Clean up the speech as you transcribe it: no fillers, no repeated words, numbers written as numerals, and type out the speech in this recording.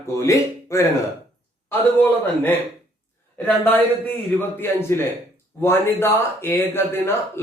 കോഹ്ലി വരുന്നത്. അതുപോലെ തന്നെ 2025 വനിതാ ഏകദിന